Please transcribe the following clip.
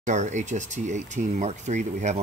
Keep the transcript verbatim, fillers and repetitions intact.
Our H S T eighteen Mark three that we have on.